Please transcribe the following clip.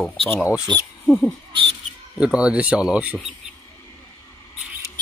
抓老鼠，又抓了只小老鼠。